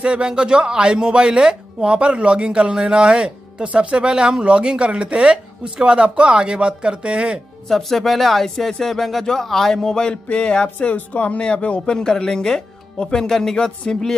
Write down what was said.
Bank का जो आई mobile है वहाँ पर लॉगिन कर लेना है। तो सबसे पहले हम लॉगिन कर लेते हैं, उसके बाद आपको आगे बात करते हैं। सबसे पहले ICICI bank का जो आई मोबाइल पे ऐप है उसको हमने यहाँ पे ओपन कर लेंगे। ओपन करने के बाद सिंपली।